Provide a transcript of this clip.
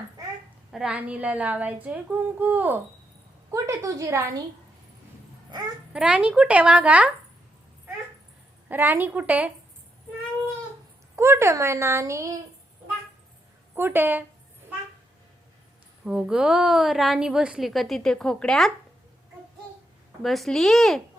राणीला लावायचंय कुंकू. कुठे तुझी राणी? राणी कुठे वाघा? राणी कुठे? कुठे माय नानी कुठे? हो ग, राणी बसली का तिथे खोकड्यात बसली?